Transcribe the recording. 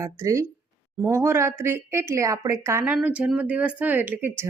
મોહોરાત્રિ એટલે આપણે કાનાનો જન્મદિવસ થયો એટલે કે.